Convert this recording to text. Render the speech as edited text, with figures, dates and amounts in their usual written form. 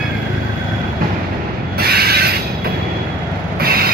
(no speech)